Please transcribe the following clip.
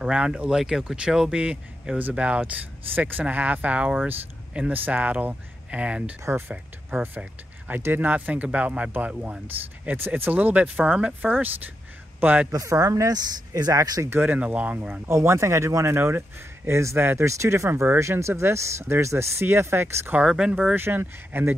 Around Lake Okeechobee, it was about 6.5 hours in the saddle and perfect, perfect. I did not think about my butt once. It's a little bit firm at first, but the firmness is actually good in the long run. Oh, one thing I did want to note is that there's two different versions of this. There's the CFX Carbon version and the